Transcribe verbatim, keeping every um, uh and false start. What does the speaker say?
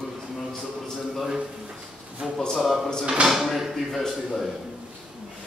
Não lhes apresentei, vou passar a apresentar como é que tive esta ideia.